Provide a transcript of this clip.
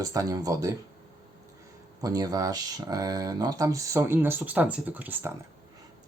Wykorzystaniem wody, ponieważ no, tam są inne substancje wykorzystane.